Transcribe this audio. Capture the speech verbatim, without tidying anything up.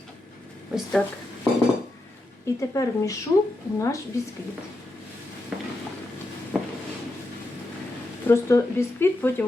Ось так. І тепер вмішу у наш бісквіт. Просто бісквіт потім.